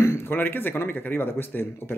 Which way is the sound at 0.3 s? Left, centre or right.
Left.